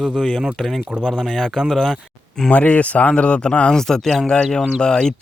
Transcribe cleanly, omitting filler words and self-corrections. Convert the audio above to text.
ಏನೂ ಟ್ರೈನಿಂಗ್ ಕೊಡಬಾರ್ದನ, ಯಾಕಂದ್ರೆ ಮರಿ ಸಾಂದ್ರದತನ ಅನಿಸ್ತತಿ. ಹಾಗಾಗಿ ಒಂದು 5.